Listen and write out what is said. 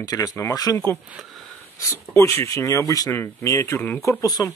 Интересную машинку с очень-очень необычным миниатюрным корпусом.